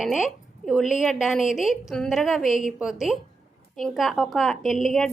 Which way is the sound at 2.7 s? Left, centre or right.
Centre.